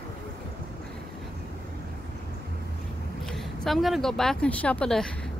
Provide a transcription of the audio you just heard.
So I'm gonna go back and shop at the